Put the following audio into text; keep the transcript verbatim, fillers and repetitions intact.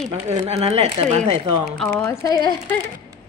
บังเอิญอันนั้นแหละแต่มาใส่ซอง อ๋อใช่ไหม